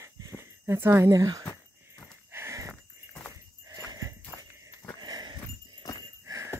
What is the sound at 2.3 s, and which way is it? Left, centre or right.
Livestock, right.